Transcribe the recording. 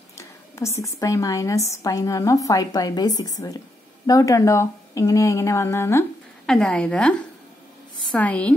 അപ്പോൾ 6 pi minus pi എന്ന് പറയുമ്പോൾ 5 pi by 6 വരും. ഡൗട്ട് ഉണ്ടോ എങ്ങനെയാ ഇങ്ങനെ വന്നതെന്ന്? അതായത് സൈൻ